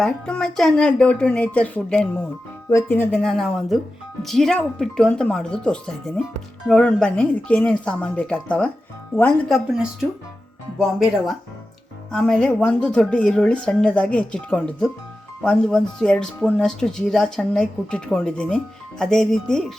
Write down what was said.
Back to my channel Door to Nature Food and More. ಇವತ್ತಿನ ದಿನ ನಾವೊಂದು ಜೀರಾ ಉಪ್ಪಿಟ್ಟು ಅಂತ ಮಾಡೋದು ತೋರಿಸ್ತಾ ಇದ್ದೀನಿ. ನೋಡೋಣ ಬನ್ನಿ, ಇದಕ್ಕೆ ಏನೇನು ಸಾಮಾನು ಬೇಕಾಗ್ತವೆ. ಒಂದು ಕಪ್ನಷ್ಟು ಬಾಂಬೆ ರವೆ, ಆಮೇಲೆ ಒಂದು ದೊಡ್ಡ ಈರುಳ್ಳಿ ಸಣ್ಣದಾಗಿ ಹೆಚ್ಚಿಟ್ಕೊಂಡಿದ್ದು, ಒಂದು 2 ಸ್ಪೂನ್ನಷ್ಟು ಜೀರಾ ಚೆನ್ನಾಗಿ ಕುಟ್ಟಿಟ್ಕೊಂಡಿದ್ದೀನಿ. ಅದೇ ರೀತಿ.